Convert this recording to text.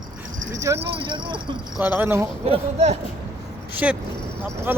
Videoan mo, videoan mo. Kalaki ng... Oh, shit! Napakalaki.